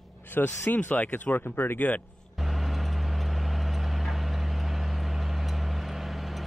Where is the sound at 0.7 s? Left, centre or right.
Left.